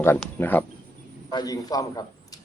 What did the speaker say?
กันนะครับ มายิงซ่อมครับ